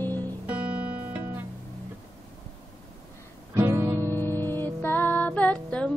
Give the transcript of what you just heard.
Kita bertemu.